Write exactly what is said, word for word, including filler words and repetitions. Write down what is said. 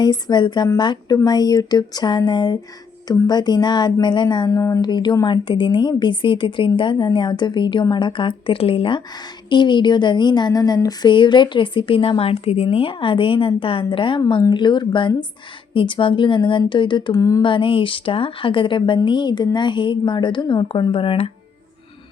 Guys, welcome back to my YouTube channel. ತುಂಬ ದಿನ ಆದಮೇಲೆ ನಾನು ಒಂದು ವೀಡಿಯೋ ಮಾಡ್ತಿದ್ದೀನಿ. ಬ್ಯುಸಿ ಇದ್ದಿದ್ದರಿಂದ ನಾನು ಯಾವುದೂ ವೀಡಿಯೋ ಮಾಡೋಕ್ಕಾಗ್ತಿರ್ಲಿಲ್ಲ. ಈ ವಿಡಿಯೋದಲ್ಲಿ ನಾನು ನನ್ನ ಫೇವ್ರೆಟ್ ರೆಸಿಪಿನ ಮಾಡ್ತಿದ್ದೀನಿ. ಅದೇನಂತ ಅಂದರೆ ಮಂಗಳೂರು ಬನ್ಸ್. ನಿಜವಾಗ್ಲೂ ನನಗಂತೂ ಇದು ತುಂಬಾ ಇಷ್ಟ. ಹಾಗಾದರೆ ಬನ್ನಿ, ಇದನ್ನು ಹೇಗೆ ಮಾಡೋದು ನೋಡ್ಕೊಂಡು ಬರೋಣ.